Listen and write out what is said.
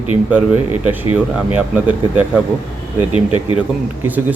ডিম পারবে, এটা শিওর। আমি আপনাদেরকে দেখাবো যে ডিমটা কীরকম। কিছু কিছু।